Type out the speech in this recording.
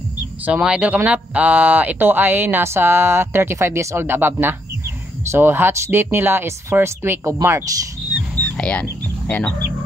So mga idol kamanap, ito ay nasa 35 years old above na. So hatch date nila is first week of March. Ayan. Ayan o.